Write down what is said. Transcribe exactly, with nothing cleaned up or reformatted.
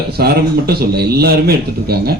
சாரம் மட்டும் சொல்ல, எல்லாருமே எடுத்துட்டு இருக்காங்க.